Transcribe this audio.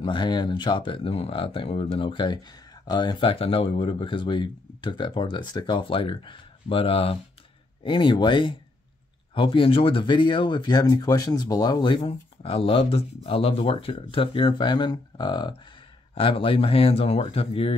In my hand and chop it, then I think we would have been okay. In fact, I know we would have, because we took that part of that stick off later. But anyway, hope you enjoyed the video. If you have any questions below, leave them. I love the Work Tuff Gear and Famine. I haven't laid my hands on a Work Tuff Gear.